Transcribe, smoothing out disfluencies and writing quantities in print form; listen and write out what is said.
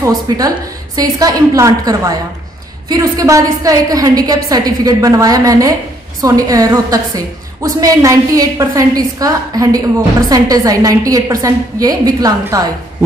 Hospital से इसका implant करवाया। फिर उसके बाद इसका एक हैंडीकैप सर्टिफिकेट बनवाया मैंने रोहतक से, उसमें 98% इसका वो परसेंटेज आई, 98% ये विकलांगता आई।